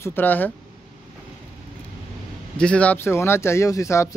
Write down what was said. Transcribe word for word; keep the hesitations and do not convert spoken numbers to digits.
सुथरा है, जिस हिसाब से होना चाहिए उस हिसाब से।